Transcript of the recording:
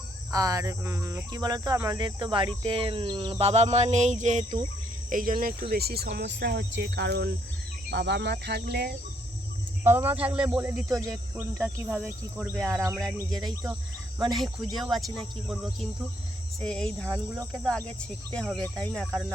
আর কি বলতো, আমাদের তো বাড়িতে বাবা মা নেই যেহেতু, এই জন্য একটু বেশি সমস্যা হচ্ছে। কারণ বাবা মা থাকলে বলে দিত যে কোনটা কীভাবে কী করবে, আর আমরা নিজেরাই তো মানে খুঁজেও পাচ্ছি না কী করবো। কিন্তু সে এই ধানগুলোকে তো আগে ছেঁকতে হবে, তাই না? কারণ।